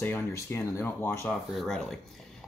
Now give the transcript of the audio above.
Stay on your skin and they don't wash off very readily.